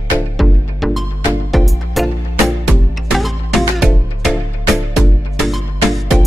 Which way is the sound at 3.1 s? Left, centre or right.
Centre.